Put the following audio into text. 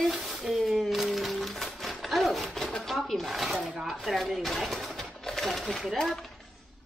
This is, oh, a coffee mug that I got that I really liked. So I picked it up.